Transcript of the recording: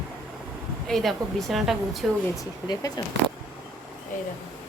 এই দেখো বিছানাটা গুছেও গেছি, দেখেছো? এই দেখো।